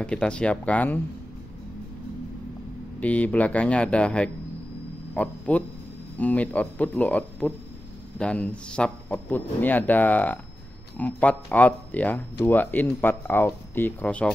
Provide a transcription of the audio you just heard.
Kita siapkan. Di belakangnya ada high output, mid output, low output, dan sub output. Ini ada 4 out ya, 2 in 4 out di crossover.